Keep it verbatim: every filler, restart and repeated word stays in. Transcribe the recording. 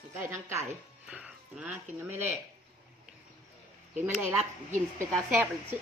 ใกล้ทั้งไก่ นะกินกันไม่เละ กินไม่ได้รับกินเป็นตาแซ่บ.